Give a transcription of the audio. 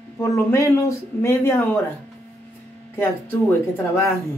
Por lo menos media hora que actúe, que trabaje.